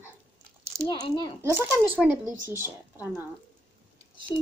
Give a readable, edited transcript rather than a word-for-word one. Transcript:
Yeah, I know. It looks like I'm just wearing a blue t-shirt, but I'm not.